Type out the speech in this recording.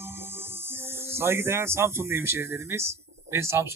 Saygıdeğer Samsunlu hemşehrilerimiz ve Samsun.